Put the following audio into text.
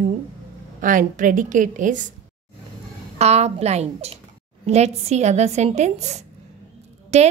And predicate is are blind. Let's see other sentence. Tell